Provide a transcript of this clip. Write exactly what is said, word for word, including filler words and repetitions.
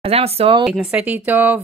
אז זה המסור, התנסיתי איתו.